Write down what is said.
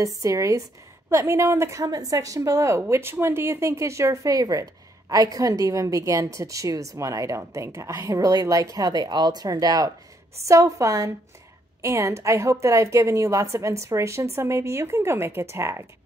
This series, let me know in the comment section below, which one do you think is your favorite? I couldn't even begin to choose one, I don't think. I really like how they all turned out. So fun. And I hope that I've given you lots of inspiration, so maybe you can go make a tag.